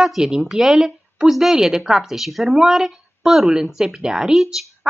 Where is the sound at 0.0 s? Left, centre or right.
Centre.